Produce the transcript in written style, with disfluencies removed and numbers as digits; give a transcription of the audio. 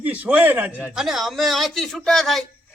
સોએ રાજી. અને અમે અહીંથી છૂટા થાય.